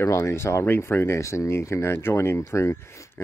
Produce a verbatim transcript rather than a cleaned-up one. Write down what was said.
On, so I'll read through this and you can uh, join in through.